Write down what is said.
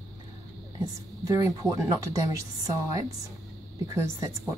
It's very important not to damage the sides because that's what